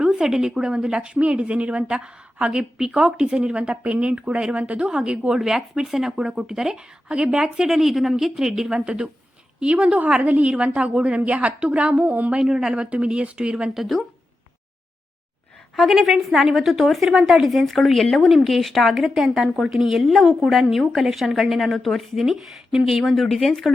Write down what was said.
ಸೈಡಲ್ಲಿ ಕೂಡ ಒಂದು ಲಕ್ಷ್ಮಿಯ ಡಿಸೈನ್ ಇರುವಂಥ, ಹಾಗೆ ಪಿಕಾಕ್ ಡಿಸೈನ್ ಇರುವಂಥ ಪೆಂಡೆಂಟ್ ಕೂಡ ಇರುವಂಥದ್ದು. ಹಾಗೆ gold wax beads ಅನ್ನು ಕೂಡ ಕೊಟ್ಟಿದ್ದಾರೆ. ಹಾಗೆ ಬ್ಯಾಕ್ ಸೈಡಲ್ಲಿ ಇದು ನಮಗೆ ಥ್ರೆಡ್ ಇರುವಂಥದ್ದು. ಈ ಒಂದು ಹಾರದಲ್ಲಿ ಇರುವಂತಹ ಗೋಲ್ಡ್ ನಮಗೆ 10 ಗ್ರಾಮು 940 ಮಿಲಿಯಷ್ಟು ಇರುವಂಥದ್ದು. ಹಾಗೆಯೇ ಫ್ರೆಂಡ್ಸ್, ನಾನಿವತ್ತು ತೋರಿಸಿರುವಂಥ ಡಿಸೈನ್ಸ್ಗಳು ಎಲ್ಲವೂ ನಿಮಗೆ ಇಷ್ಟ ಆಗಿರುತ್ತೆ ಅಂತ ಅನ್ಕೊಳ್ತೀನಿ. ಎಲ್ಲವೂ ಕೂಡ ನ್ಯೂ ಕಲೆಕ್ಷನ್ಗಳನ್ನೇ ನಾನು ತೋರಿಸಿದ್ದೀನಿ. ನಿಮಗೆ ಈ ಒಂದು ಡಿಸೈನ್ಸ್ಗಳು.